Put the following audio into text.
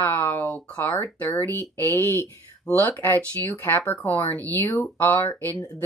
Card 38. Look at you, Capricorn. You are in the